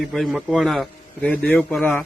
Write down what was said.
ભાઈ મકવાણા રે દેવપરા.